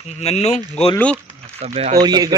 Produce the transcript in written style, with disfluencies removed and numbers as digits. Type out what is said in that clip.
नन्नू, गोलू और ये।